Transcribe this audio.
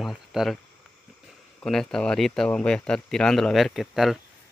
Vamos a estar con esta varita, voy a estar tirándolo a ver qué tal.